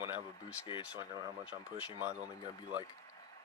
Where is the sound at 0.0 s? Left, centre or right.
Centre.